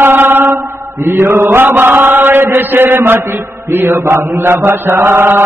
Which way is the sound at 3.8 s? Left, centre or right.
Right.